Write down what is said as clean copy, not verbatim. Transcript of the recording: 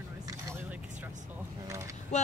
Noise is really like stressful.